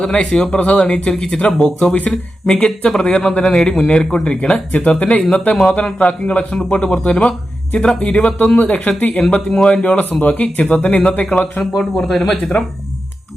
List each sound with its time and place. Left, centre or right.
0.0 s a man's voice: centre
11.8 s a man's voice: centre